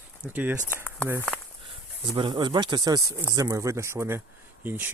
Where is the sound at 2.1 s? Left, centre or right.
Centre.